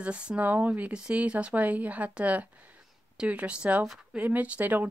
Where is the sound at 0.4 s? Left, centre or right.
Right.